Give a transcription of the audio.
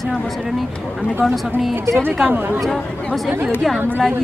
बसेर नै हामीले गर्न सक्ने सबै कामहरू छ। बस यति हो कि हाम्रो लागि।